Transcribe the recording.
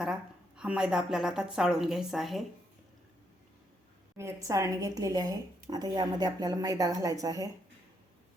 हा मैदा आपल्याला आता चाळून घ्यायचा आहे. मी एक चाळणी घेतलेली आहे. आता यामध्ये आपल्याला मैदा घालायचा आहे.